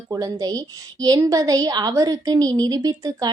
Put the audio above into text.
குழந்தை என்பதை அவருக்கு நீ நிரூபித்து.